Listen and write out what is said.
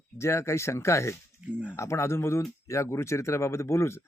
ज्या काही शंका आहेत, आपण अधूनमधून या गुरुचरित्राबाबत बोलूच.